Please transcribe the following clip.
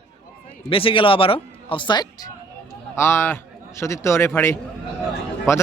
বেঁচে গেল আবারও অফসাইড। আর সতীর্থ রেফারি।